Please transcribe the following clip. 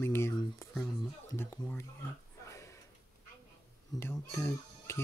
In from LaGuardia. Delta.